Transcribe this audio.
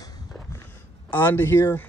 Onto here.